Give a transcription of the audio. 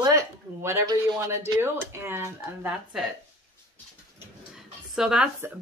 It, whatever you want to do, and that's it. So that's